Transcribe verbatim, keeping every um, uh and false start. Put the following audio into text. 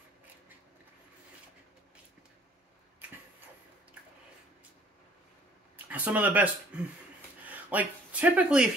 Some of the best, like, typically if